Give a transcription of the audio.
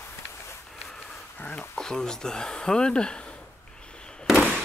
All right, I'll close the hood.